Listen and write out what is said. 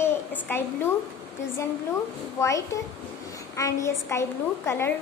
Sky blue, Prussian blue, white and ये sky blue colour.